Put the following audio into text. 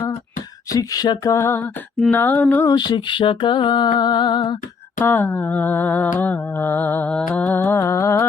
ಶಿಕ್ಷಕ, ನಾನು ಶಿಕ್ಷಕ. ಆ.